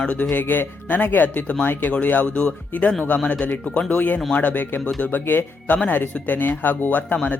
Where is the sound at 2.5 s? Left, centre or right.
Left.